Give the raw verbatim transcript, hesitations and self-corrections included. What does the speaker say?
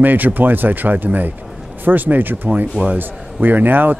Major points I tried to make. First major point was we are now